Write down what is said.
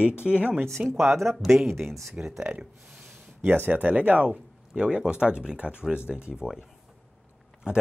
Que realmente se enquadra bem dentro desse critério. Ia ser até legal. Eu ia gostar de brincar de Resident Evil aí. Até